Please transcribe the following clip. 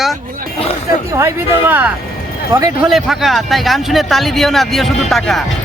পুরুষ জাতি হয় বিধবা, পকেট হলে ফাঁকা, তাই গান শুনে তালি দিও না, দিও শুধু টাকা।